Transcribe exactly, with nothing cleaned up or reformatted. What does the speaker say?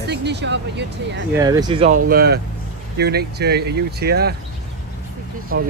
Signature of Ayutthaya. Yeah, this is all uh, unique to Ayutthaya. All